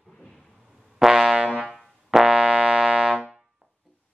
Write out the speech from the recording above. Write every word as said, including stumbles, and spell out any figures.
(no speech)